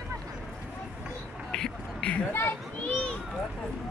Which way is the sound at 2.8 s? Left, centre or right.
Centre.